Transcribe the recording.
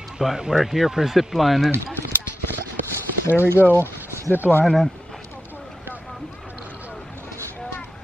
But we're here for ziplining. There we go, ziplining.